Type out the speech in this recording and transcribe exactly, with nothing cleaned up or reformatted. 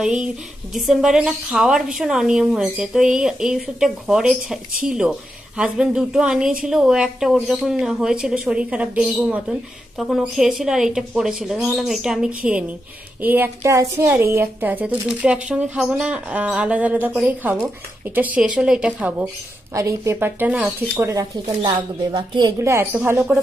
এই ডিসেম্বরে না খাওয়ার ভীষণ অনিয়ম হয়েছে, তো এই এই ওষুধটা ঘরে ছিল, হাজব্যান্ড দুটো আনিয়েছিল, ও একটা ওর যখন হয়েছিল শরীর খারাপ ডেঙ্গু মতন তখন ও খেয়েছিল, আর এইটা পড়েছিল, তাহলে এটা আমি খেয়ে নিই। এই একটা আছে আর এই একটা আছে, তো দুটো একসঙ্গে খাবো না, আলাদা আলাদা করেই খাবো। এটা শেষ হলে এটা খাবো। আর এই পেপারটা না ঠিক করে রাখি, এটা লাগবে। বাকি এগুলো এত ভালো করে।